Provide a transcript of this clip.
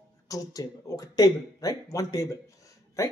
Truth table, ఒక table, right? One table, right?